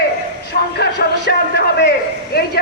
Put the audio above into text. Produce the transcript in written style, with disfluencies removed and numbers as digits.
সংখ্যার সদস্য আনতে হবে। এই যে।